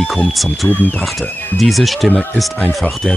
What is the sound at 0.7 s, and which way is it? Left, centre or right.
Speech, left.